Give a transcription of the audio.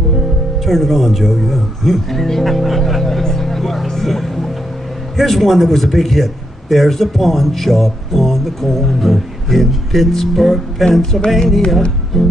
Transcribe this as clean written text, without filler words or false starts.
Turn it on, Joe, yeah. Here's one that was a big hit. There's a pawn shop on the corner in Pittsburgh, Pennsylvania.